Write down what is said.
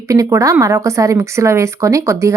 పిప్పిని కూడా మరొకసారి మిక్సీలో వేసుకొని కొద్దిగా.